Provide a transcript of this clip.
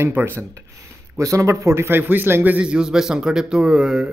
9%. Question number 45, which language is used by Sankardev to